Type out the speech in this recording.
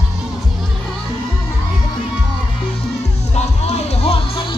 ตัดอ้อยฮ้อนไป